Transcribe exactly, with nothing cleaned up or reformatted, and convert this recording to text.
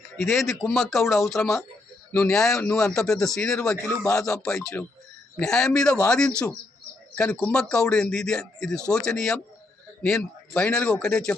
ఇదేంది కుమ్మక్కవుడు అవసరమా? నువ్వు న్యాయం, నువ్వు అంత పెద్ద సీనియర్ వకీలు, బాగా సంపాదించినావు, న్యాయం మీద వాదించు, కానీ కుమ్మక్కవుడు ఏంది? ఇది ఇది శోచనీయం. నేను ఫైనల్గా ఒకటే చెప్తాను.